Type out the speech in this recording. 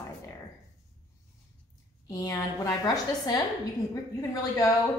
There. And when I brush this in, you can really go.